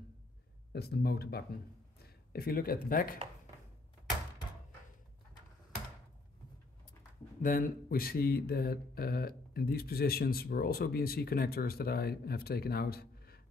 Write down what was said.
That's the motor button. If you look at the back, then we see that in these positions were also BNC connectors that I have taken out.